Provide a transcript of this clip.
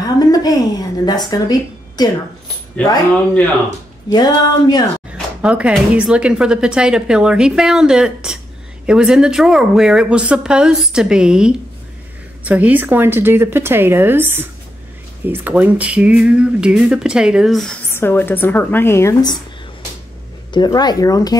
'Em in the pan, and that's going to be dinner. Right? Yum, yum. Yum, yum. Okay, he's looking for the potato peeler. He found it. It was in the drawer where it was supposed to be. So he's going to do the potatoes. He's going to do the potatoes so it doesn't hurt my hands. Do it right. You're on camera.